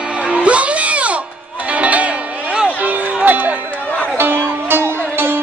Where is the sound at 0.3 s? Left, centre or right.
Right.